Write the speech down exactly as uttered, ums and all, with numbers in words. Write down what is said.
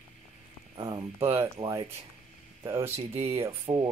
Um, but like the O C D at four.